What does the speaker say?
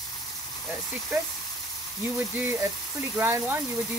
citrus, you would do a fully grown one, you would do